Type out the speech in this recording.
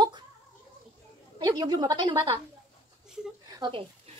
Ayog, yug, yug, mapatay ng bata. Okay.